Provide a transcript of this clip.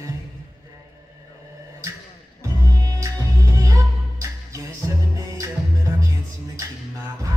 Yeah, 7 a.m. and I can't seem to keep my